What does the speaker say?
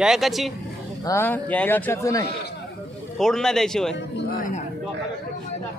या एकाची? हा. या एकाचं नाही. फोडून नाही द्यायची होय. नाही.